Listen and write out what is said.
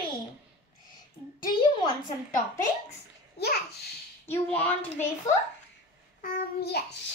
Do you want some toppings? Yes. You want wafer? Yes.